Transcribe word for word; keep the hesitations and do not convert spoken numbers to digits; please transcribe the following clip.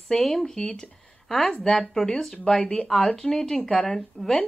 Same heat as that produced by the alternating current when.